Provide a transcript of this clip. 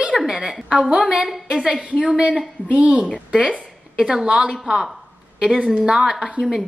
Wait a minute. A woman is a human being. This is a lollipop. It is not a human